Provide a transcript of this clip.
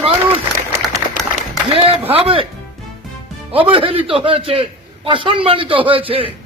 মানুষ যেভাবে অবহেলিত হয়েছে, অসম্মানিত হয়েছে।